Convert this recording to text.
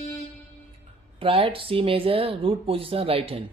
Triad C major, root position right hand.